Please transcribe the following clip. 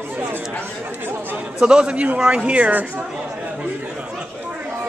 So those of you who aren't here,